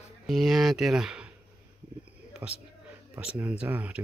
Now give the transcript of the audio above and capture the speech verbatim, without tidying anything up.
यहाँतिर पस् पस्नुहुन्छ।